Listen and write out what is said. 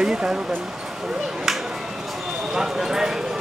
ये।